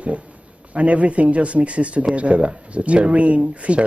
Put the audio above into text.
And everything just mixes together. Urine, fecal.